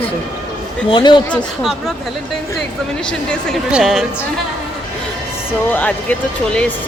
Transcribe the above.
মনে হচ্ছে। আমরা Valentine's Day examination day celebration করেছি। সো আজকে তো চলে এসেছি।